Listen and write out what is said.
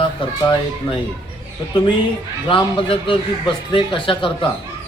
करता येत नाही, तर तुम्ही ग्रामपंचायतीवरती बसले कशा करता?